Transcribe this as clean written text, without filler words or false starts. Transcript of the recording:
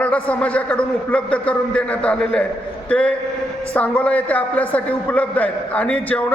मराठा समाजाकडून उपलब्ध करून देण्यात आलेले आहेत. ते सांगोला येथे आपल्यासाठी उपलब्ध आहेत आणि जेवणा.